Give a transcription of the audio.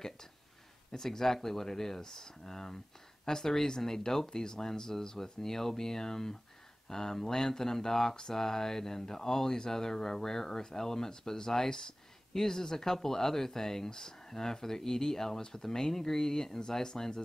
It's exactly what it is. That's the reason they dope these lenses with niobium, lanthanum dioxide, and all these other rare earth elements. But Zeiss uses a couple of other things for their ED elements, but the main ingredient in Zeiss lenses